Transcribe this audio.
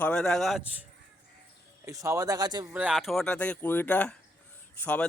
সবেদা গাছ, এই সবেদা গাছে প্রায় 18টা থেকে 20টা সবেদা।